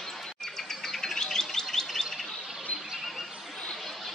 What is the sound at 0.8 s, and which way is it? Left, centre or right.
Bird, centre.